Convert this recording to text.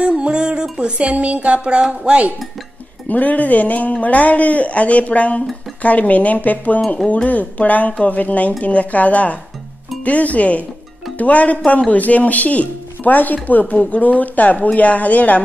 Mruru pusen mingka pra wai. Mruru deneng melalu ade perang kalmeneng pepeng ulu perang COVID-19 dakada. Tuze tuaru pambu ze mushi. Paji pu pugru tabuya hadela.